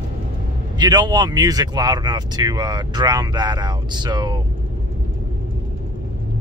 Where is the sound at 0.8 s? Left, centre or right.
Centre.